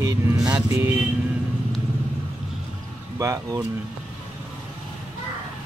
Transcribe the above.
Natin baon.